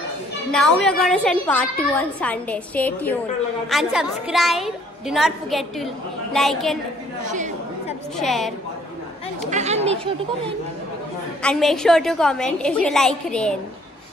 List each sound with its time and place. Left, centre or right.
0.5 s a woman's voice: centre
8.2 s a woman's voice: centre
9.5 s speech: right
11.4 s a woman's voice: centre